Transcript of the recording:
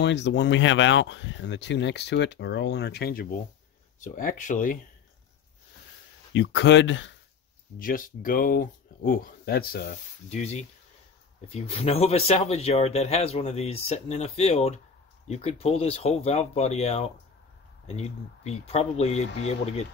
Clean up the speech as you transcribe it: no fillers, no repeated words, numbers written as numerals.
The one we have out and the two next to it are all interchangeable. So actually, you could just go, ooh, that's a doozy. If you know of a salvage yard that has one of these sitting in a field, you could pull this whole valve body out and you'd be probably be able to get